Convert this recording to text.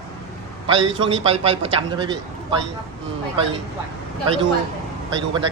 ไปช่วงนี้ไปประจำใช่ไหมพี่ ไป ไปดูบรรยา